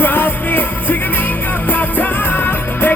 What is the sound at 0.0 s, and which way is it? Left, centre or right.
Music, left.